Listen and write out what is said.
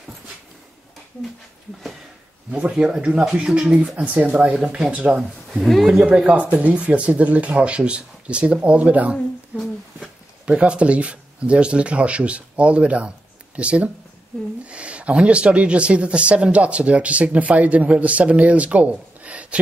Over here, I do not wish you to leave and saying that I had them painted on. When you break off the leaf, you'll see the little horseshoes. Do you see them all the way down? Break off the leaf, and there's the little horseshoes all the way down. Do you see them? And when you study it, you'll see that the seven dots are there to signify then where the seven nails go.